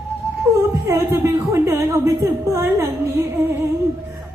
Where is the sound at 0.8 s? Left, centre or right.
Right.